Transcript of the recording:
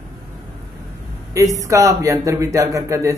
इसका आप यंत्र भी तैयार करके दे।